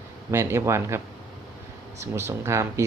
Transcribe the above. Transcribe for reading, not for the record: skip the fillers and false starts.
แมน F1 ครับ สมุทรสงครามปี